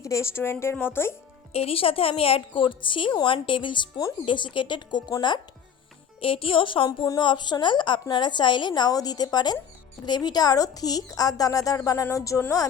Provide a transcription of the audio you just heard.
রেস্টুরেন্টের মতোই। এরই সাথে আমি অ্যাড করছি 1 table spoon desiccated coconut. এটিও সম্পূর্ণ অপশনাল, আপনারা চাইলে নাও দিতে পারেন। গ্রেভিটা আরও থিক আর দানাদার বানানোর জন্য।